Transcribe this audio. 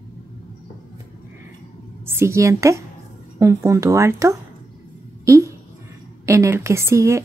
Siguiente, un punto alto y en el que sigue